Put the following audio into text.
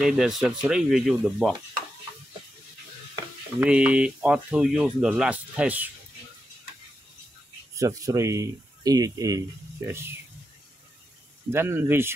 The Z3, we use the box. We ought to use the last test Z3 EXE. Yes. Then we